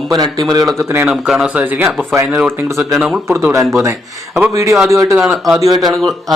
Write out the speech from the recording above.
വമ്പൻ അട്ടിമറികളൊക്കെ തന്നെയാണ് നമുക്ക് കാണാൻ സാധിച്ചിരിക്കുന്നത്. അപ്പോൾ ഫൈനൽ വോട്ടിംഗ് റിസൾട്ടാണ് നമ്മൾ പുറത്തുവിടാൻ പോകുന്നത്. അപ്പോൾ വീഡിയോ ആദ്യമായിട്ടാണ്.